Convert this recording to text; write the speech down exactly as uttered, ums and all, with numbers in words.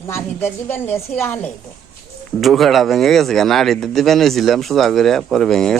নারীদের দিবেন রে সিরা হলে। ডোকাটা ভেঙে গেছে কেন? আড়িতে দিবেন ছিলাম সোজা করে, পরে ভেঙে গেছে।